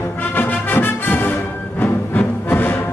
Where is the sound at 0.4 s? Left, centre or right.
Left.